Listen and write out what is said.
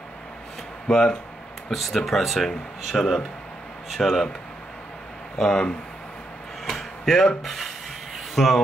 But it's depressing. Shut up. Shut up. Yep. So.